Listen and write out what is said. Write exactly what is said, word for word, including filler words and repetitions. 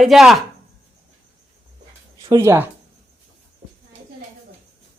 যা, সরে যা।